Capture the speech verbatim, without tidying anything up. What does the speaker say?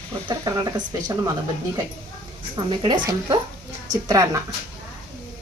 ಉತ್ತರ ಕರ್ನಾಟಕ ಸ್ಪೆಷಲ್ ಮಾದ ಬದ್ನಿಕಾಯಿ. ಆಮೇಲೆ ಕಡೆ ಸ್ವಲ್ಪ ಚಿತ್ರಾನ್ನ.